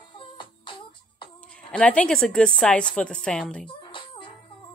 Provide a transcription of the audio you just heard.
And I think it's a good size for the family.